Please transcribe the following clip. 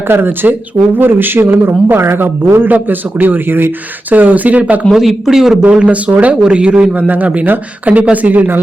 இருந்துச்சு. ஒவ்வொரு விஷயங்களும் ரொம்ப அழகாக போல்டாக பேசக்கூடிய ஒரு heroine. So serial பார்க்கும்போது இப்படி ஒரு போல்ட்னஸோட ஒரு ஹீரோயின் வந்தாங்க அப்படின்னா கண்டிப்பாக சீரியல் நல்லா.